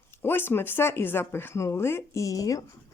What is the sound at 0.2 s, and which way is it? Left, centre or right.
Speech, left.